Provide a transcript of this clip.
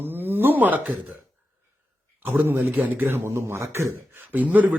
ഒന്നും മറക്കരുത്. അവിടുന്ന് നൽകിയ അനുഗ്രഹം ഒന്നും മറക്കരുത്. അപ്പൊ ഇന്നൊരു